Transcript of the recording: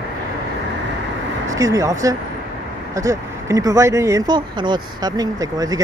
Excuse me, officer. Can you provide any info on what's happening? Like, why is he